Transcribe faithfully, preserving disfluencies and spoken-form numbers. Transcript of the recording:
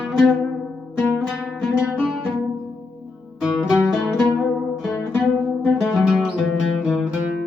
(no speech)